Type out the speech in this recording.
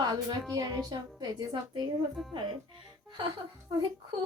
আলুরা কি আর এসব pages of the year হতে পারে? আমি খুব।